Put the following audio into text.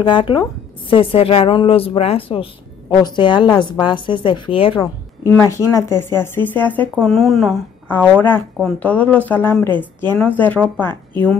Colgarlo, se cerraron los brazos, o sea, las bases de fierro. Imagínate si así se hace con uno, ahora con todos los alambres llenos de ropa y un